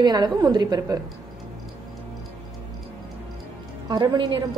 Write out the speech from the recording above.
தேவையான அளவு முந்திரி பருப்பு. அரை மணி நேரம்.